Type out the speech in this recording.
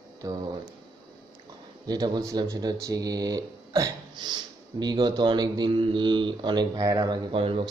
তো যেটা বলছিলাম সেটা হচ্ছে গিয়ে, বিগত অনেক দিনই অনেক ভাইয়েরা আমাকে কমেন্ট বক্সে।